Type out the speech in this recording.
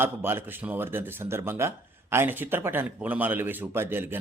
బాలకృష్ణమ్మ వర్ధంతి సందర్భంగా ఆయన చిత్రపటానికి పూలమాలలు వేసి ఉపాధ్యాయులు.